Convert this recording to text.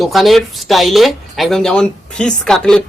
দোকানের স্টাইলে একদম যেমন ফিশ কাটলে।